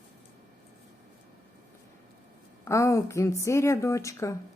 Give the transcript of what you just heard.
А у кінці рядочка.